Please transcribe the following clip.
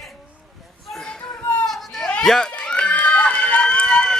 Ya.